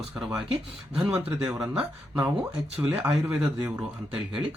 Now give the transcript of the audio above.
ಗೋಸ್ಕರವಾಗಿ ಧನ್ವಂತರಿ ದೇವರನ್ನ ನಾವು ಆಕ್ಚುಲಿ ಆಯುರ್ವೇದ ದೇವರು ಅಂತೇಳಿ ಹೇಳಿ.